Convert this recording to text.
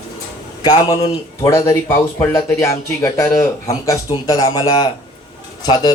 का म्हणून थोडा जरी पाऊस पडला तरी आमची गटारं हमखास तुंबतात. आम्हाला साधं.